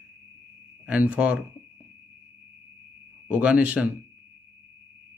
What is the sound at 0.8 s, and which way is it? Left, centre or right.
Speech, centre.